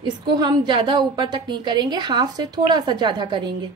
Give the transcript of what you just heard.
इसको हम ज़्यादा ऊपर तक नहीं करेंगे, हाफ से थोड़ा सा ज़्यादा करेंगे।